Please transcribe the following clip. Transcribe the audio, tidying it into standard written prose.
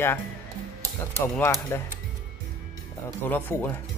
Các cổng loa đây, cầu loa phụ này.